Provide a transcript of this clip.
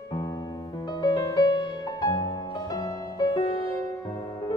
(no speech)